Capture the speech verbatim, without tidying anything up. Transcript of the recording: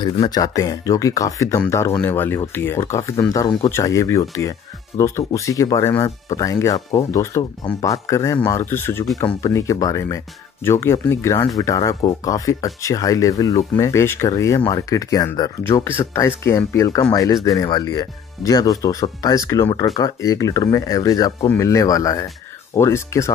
खरीदना चाहते हैं, जो कि काफी दमदार होने वाली होती है और काफी दमदार उनको चाहिए भी होती है। तो दोस्तों उसी के बारे में बताएंगे आपको। दोस्तों हम बात कर रहे हैं मारुति सुजुकी कंपनी के बारे में, जो कि अपनी ग्रैंड विटारा को काफी अच्छे high level look में पेश कर रही है मार्केट के अंदर, जो कि सत्ताईस के M P L का माइलेज देने वाली है। जी हाँ दोस्तों, सत्ताईस किलोमीटर का एक लीटर में एवरेज आपको मिलने वाला है। और इसके साथ।